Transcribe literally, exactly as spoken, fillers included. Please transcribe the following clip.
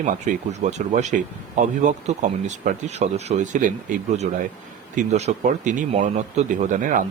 মাত্র একুশ বছর বয়সে অবিভক্ত কমিউনিস্ট পার্টির সদস্য হয়েছিলেন এই ব্রজ রায়। তিন দশক পর তিনি মরণোত্তর দেহদানের।